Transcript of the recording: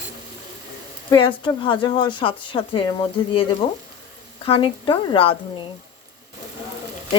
পেঁয়াজটা ভাজা হওয়ার সাথে সাথে এর মধ্যে দিয়ে দেব খানিকটা রাঁধুনি।